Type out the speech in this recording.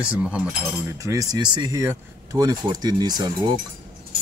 This is Muhammad Harun Idris. You see here 2014 Nissan Rogue.